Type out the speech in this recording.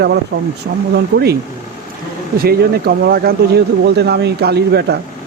আমরা সম্বোধন করি। তো সেই জন্যে কমলাকান্ত যেহেতু বলতেন আমি কালীর বেটা,